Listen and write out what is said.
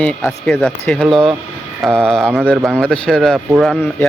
আজকে যাচ্ছি হলো আমাদের বাংলাদেশের পুরান।